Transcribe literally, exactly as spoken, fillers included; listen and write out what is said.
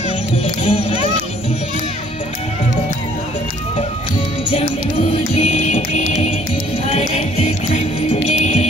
जम्बूद्वीपे भरतखण्डे।